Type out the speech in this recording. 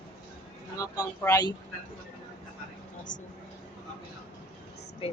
Mga pang fry. Kaso, expensive.